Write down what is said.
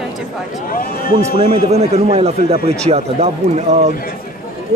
Ce face. Bun, spuneai mai devreme că nu mai e la fel de apreciată, da? Bun.